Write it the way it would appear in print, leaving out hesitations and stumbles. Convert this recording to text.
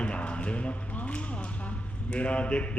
นานแล้วนะ อ๋อเหรอคะ เวลาเด็ก